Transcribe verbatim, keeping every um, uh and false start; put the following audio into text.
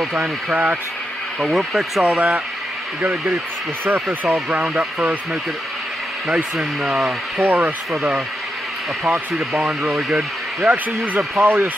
Tiny cracks, but we'll fix all that. We gotta get it, the surface all ground up first, make it nice and uh, porous for the epoxy to bond really good. We actually use a poly.